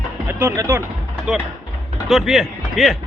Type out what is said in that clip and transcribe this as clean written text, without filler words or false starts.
ไอ้ต้น ไอ้ต้น ต้น ต้น พี่ พี่